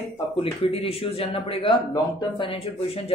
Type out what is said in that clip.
आपको liquidity ratios जानना पड़ेगा, long term financial position.